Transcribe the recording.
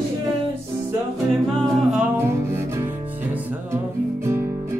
Ich ess doch immer auf. Ich ess doch.